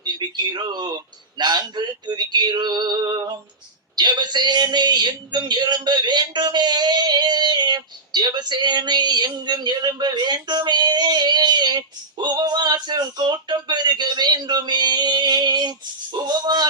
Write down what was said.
ஜெபிக்கிறோம், நாங்கள் துதிக்கிறோம். ஜெபசேனை எங்கும் எழும்ப வேண்டுமே, ஜெபசேனை எங்கும் எழும்ப வேண்டுமே, உபவாசம் கூட்டம் பெருக வேண்டுமே, உபவாச.